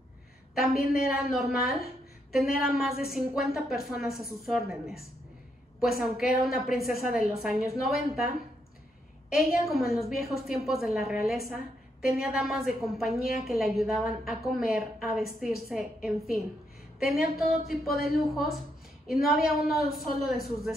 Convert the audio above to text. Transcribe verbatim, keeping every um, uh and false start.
También era normal tener a más de cincuenta personas a sus órdenes, pues aunque era una princesa de los años noventa, ella, como en los viejos tiempos de la realeza, tenía damas de compañía que le ayudaban a comer, a vestirse, en fin. Tenía todo tipo de lujos y no había uno solo de sus